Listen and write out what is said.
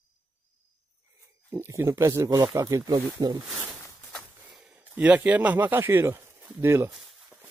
Aqui não precisa colocar aquele produto não. E aqui é mais macaxeira, ó, dele, ó.